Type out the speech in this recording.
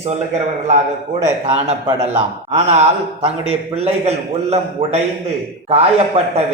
சொல்லுகிறவர்களாக கூட காணப்படலாம். ஆனால் தங்களுடைய பிள்ளைகள் உள்ளம் உடைந்து காயப்பட்ட